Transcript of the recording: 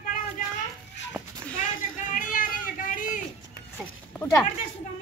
उठा।